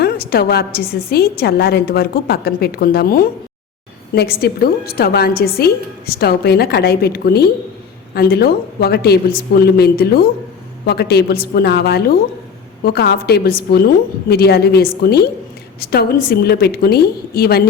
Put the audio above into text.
Stove off చేసేసి చల్లారేంత వరకు పక్కన పెట్టుకుందాము. నెక్స్ట్ ఇప్పుడు స్టవ్ ఆన్ చేసి స్టవ్ పైన కడాయి పెట్టుకుని అందులో 1 టేబుల్ స్పూన్లు మెంతులు, 1 టేబుల్ స్పూన్ ఆవాలు, ఒక half table spoon మిరియాలు వేసుకుని స్టవ్ని సిమ్లో పెట్టుకుని ఇవన్నీ.